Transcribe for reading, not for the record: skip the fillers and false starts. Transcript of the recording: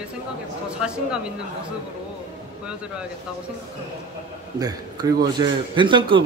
생각에 더 자신감 있는 모습으로 보여드려야겠다고 생각합니다. 네, 그리고 이제 밴텀급.